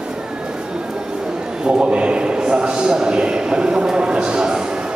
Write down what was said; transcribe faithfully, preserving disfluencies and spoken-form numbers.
ここで作縛りへ張り止めをいたします。